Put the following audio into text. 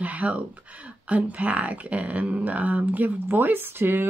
To help unpack and give voice to.